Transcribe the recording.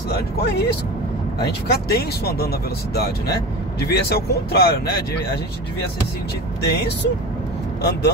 A gente corre risco. A gente fica tenso andando na velocidade, né? Devia ser o contrário, né? A gente devia se sentir tenso andando.